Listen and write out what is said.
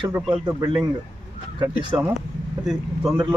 లక్షల రూపాయలతో బిల్డింగ్ కట్టిస్తాము. అది తొందరలో.